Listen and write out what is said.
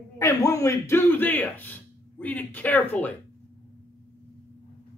And when we do this, read it carefully.